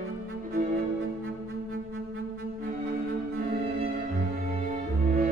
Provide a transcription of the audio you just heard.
(no speech)